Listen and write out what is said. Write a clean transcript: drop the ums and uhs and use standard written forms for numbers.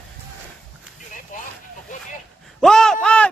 โอ้ ไป